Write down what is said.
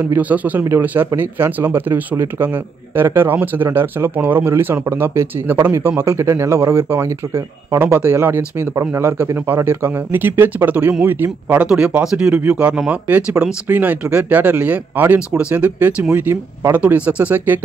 வீடியோஸை சோஷியல் மீடியாவில் ஷேர் பண்ணி ஃபேன்ஸ் எல்லாம் பர்த்டே விஷ் சொல்லிட்டு இருக்காங்க. டேரக்டர் ராமச்சந்திரன் டேரக்ஷனில் போன வாரம் ரிலீஸ் ஆன படம் தான் பேச்சு. இந்த படம் இப்போ மக்கள் கிட்ட நல்ல வரவேற்பை வாங்கிட்டு இருக்கு. படம் பார்த்த எல்லா ஆடியன்ஸுமே இந்த படம் நல்லா இருக்கு அப்படின்னு பாராட்டியிருக்காங்க. இன்னைக்கு பேச்சு படத்துடைய மூவி டீம் படத்துடைய பாசிட்டிவ் ரிவ்யூ காரணமா பேச்சு படம் ஸ்கிரீன் ஆயிட்டு இருக்க தியேட்டர்லயே ஆடியன்ஸ் கூட சேர்ந்து பேச்சு மூவி டீம் படத்துடைய சக்சஸை கேக்.